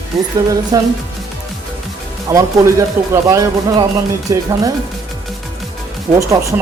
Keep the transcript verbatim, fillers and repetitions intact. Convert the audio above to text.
বুঝতে পেরেছেন আমার কলিজার টুকরা ভাই বোনেরা? আমরা নিচে এখানে পোস্ট অপশন।